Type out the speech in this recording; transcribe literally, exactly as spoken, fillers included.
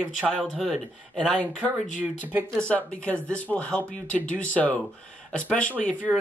Of childhood. And I encourage you to pick this up because this will help you to do so, especially if you're